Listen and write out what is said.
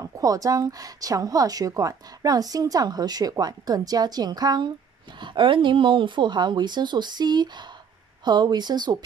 扩张，强化血管，让心脏和血管更加健康。而柠檬富含维生素 C 和维生素。